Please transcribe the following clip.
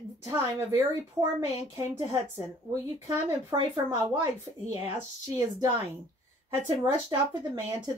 Time, a very poor man came to Hudson. "Will you come and pray for my wife?" he asked. "She is dying." Hudson rushed off with the man to